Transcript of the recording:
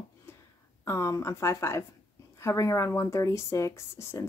I'm 5'5", hovering around 136 since